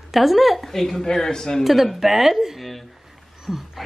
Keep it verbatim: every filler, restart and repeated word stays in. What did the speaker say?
Doesn't it? In comparison to the bed? Yeah.